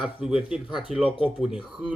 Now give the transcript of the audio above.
အသုဝဲသ့ၣ်တဖၣ်ထံလီၢ်ကီၢ်ပူၤန့ၣ် ဃု